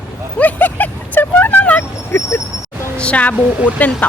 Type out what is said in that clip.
อุ๊ยเจ้าพ่อน่ารัก ชาบูอูดเป็นต่อ